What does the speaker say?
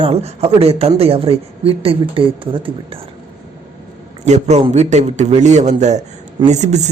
ஆனால் அவருடைய தந்தை அவரை வீட்டை விட்டே துரத்தி விட்டார். எப்ரோம் வீட்டை விட்டு வெளியே வந்த நிசிபிஸ்.